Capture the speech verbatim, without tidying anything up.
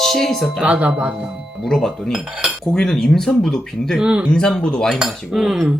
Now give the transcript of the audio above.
취해 있었다. 맞아, 맞아. 음, 물어봤더니 거기는 임산부도 빈대. 음. 임산부도 와인 마시고 음.